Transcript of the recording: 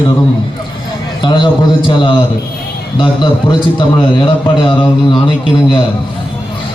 கழக பொதுச் செயலாளர் டாக்டர் புரட்சி தமிழர் எடப்பாடி அவர்களின் ஆணைக்கிணங்க.